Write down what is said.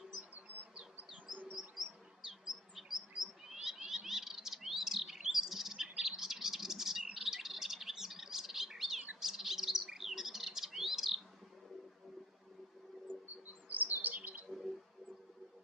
(no speech)